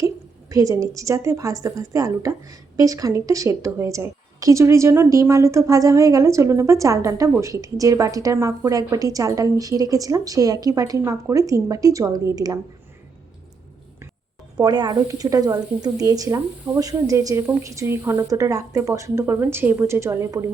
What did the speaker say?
ভেজে নিচ্ছি, যাতে ভাজতে ভাজতে আলুটা বেশ খানিকটা সেদ্ধ হয়ে যায়। খিচুড়ির জন্য ডিম আলু তো ভাজা হয়ে গেল, চলুন এবার চাল ডালটা বসিয়ে দিই। যে বাটিটার মাপ করে এক বাটি চাল ডাল মিশিয়ে রেখেছিলাম, সেই একই বাটির মাপ করে 3 বাটি জল দিয়ে দিলাম। পরে আরও কিছুটা জল কিন্তু দিয়েছিলাম। অবশ্য যে যেরকম খিচুড়ি ঘনত্বটা রাখতে পছন্দ করবেন সেই বুঝে জলের পরিমাণ।